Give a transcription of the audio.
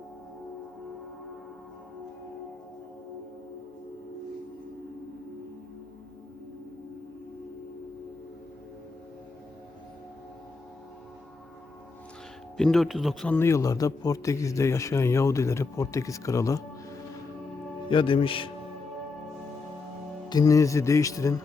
1490'lı yıllarda Portekiz'de yaşayan Yahudileri Portekiz kralı ya demiş dininizi değiştirin.